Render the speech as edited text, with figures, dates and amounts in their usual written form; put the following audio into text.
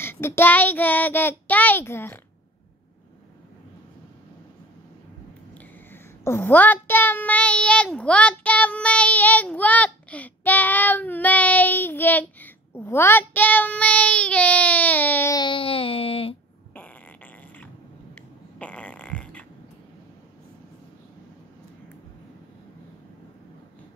The tiger, the tiger. What amazing, what amazing, what amazing, what amazing.